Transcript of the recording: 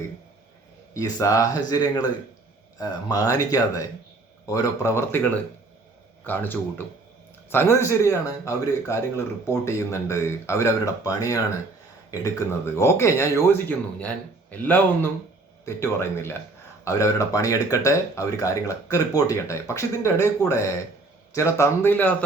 ഈ സാഹചര്യങ്ങൾ മാനിക്കാതെ ഓരോ പ്രവർത്തികൾ കാണിച്ചു കൂട്ടും. സംഗതി ശരിയാണ്, അവർ കാര്യങ്ങൾ റിപ്പോർട്ട് ചെയ്യുന്നുണ്ട്, അവരവരുടെ പണിയാണ് എടുക്കുന്നത്. ഓക്കെ, ഞാൻ യോജിക്കുന്നു, ഞാൻ എല്ലാം ഒന്നും തെറ്റു പറയുന്നില്ല. അവരവരുടെ പണിയെടുക്കട്ടെ, അവർ കാര്യങ്ങളൊക്കെ റിപ്പോർട്ട് ചെയ്യട്ടെ. പക്ഷെ ഇതിന്റെ ഇടയിൽ കൂടെ ചില തന്തയില്ലാത്ത